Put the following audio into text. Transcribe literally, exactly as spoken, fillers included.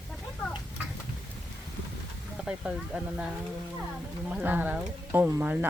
Kay pag ano ng yung mahal na araw. Oh, mahal na.